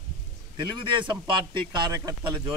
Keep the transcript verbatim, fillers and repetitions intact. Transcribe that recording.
Telugu Desam party కార్యకర్తల జోలి.